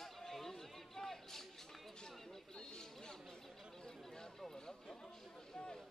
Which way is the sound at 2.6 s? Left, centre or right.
Centre.